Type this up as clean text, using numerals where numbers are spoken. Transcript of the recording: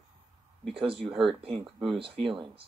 Because you hurt Pink Boo's feelings.